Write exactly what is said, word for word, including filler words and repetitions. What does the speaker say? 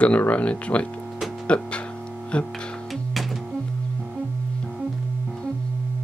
Gonna run it right up, up.